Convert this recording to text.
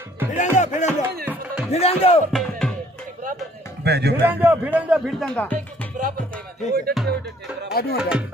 भिड़न दो, भिड़न दो, भिड़न दो। भिड़न दो, भिड़न दो, भिड़न दो। ठीक है।